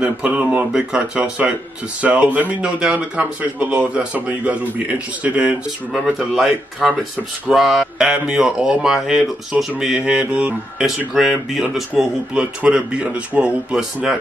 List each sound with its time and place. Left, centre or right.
0.0 s speech: centre
6.1 s a man's voice: centre
11.1 s a man's voice: centre
12.0 s speech: centre